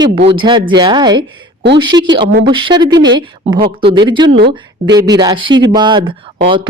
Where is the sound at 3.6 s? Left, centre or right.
Centre.